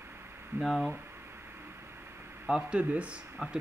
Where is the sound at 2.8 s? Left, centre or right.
Right.